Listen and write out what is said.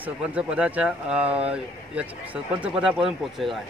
सरपंच पदापर्यंत पोहोचलेला आहे.